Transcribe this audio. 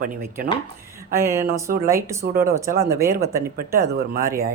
பண்ணி வைக்கணும். நம்ம லைட்டு சூடோடு வச்சாலும் அந்த வேர்வை தண்ணி பட்டு அது ஒரு மாதிரி ஆகிடும்.